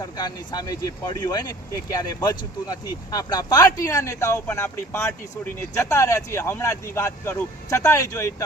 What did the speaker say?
સરકારની સામે જે પડ્યું હોય ને એ ક્યારે બચતું નથી. આપણા પાર્ટીના નેતાઓ પણ આપણી પાર્ટી છોડીને જતા રહ્યા છે. હમણાં જની વાત કરું છતાંય જો એ.